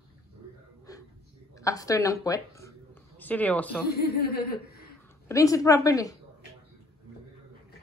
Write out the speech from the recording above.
After ng puwet? Seryoso? Rinse it properly.